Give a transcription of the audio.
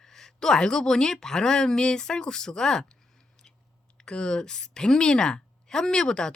또 알고 보니 발아현미 쌀국수가 그 백미나 현미보다.